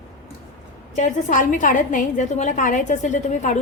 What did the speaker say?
त्यावरचं साल मी काढत नाही, जर तुम्हाला काढायचं असेल तर तुम्ही काढू.